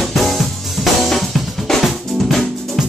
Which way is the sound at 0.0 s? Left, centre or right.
Centre.